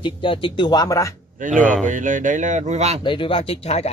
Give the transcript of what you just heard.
Chích từ hoa mà ra. Đây lửa với đấy là ruồi vàng. Đây ruồi vàng chích hai cái.